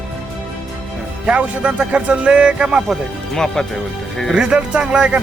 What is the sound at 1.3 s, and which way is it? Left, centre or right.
Speech, right.